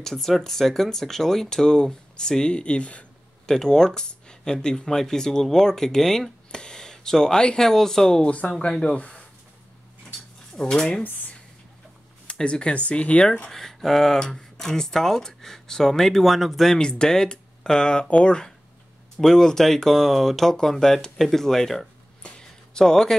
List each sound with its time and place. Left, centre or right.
0.0 s speech: centre; by 3.1 s left
3.4 s speech: centre
8.2 s speech: left
8.5 s speech: centre
10.5 s speech: centre
12.3 s speech: centre
13.5 s speech: centre